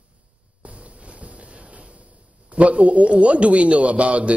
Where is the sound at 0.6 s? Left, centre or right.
Right.